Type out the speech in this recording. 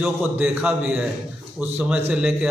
को देखा भी है उस समय से लेके।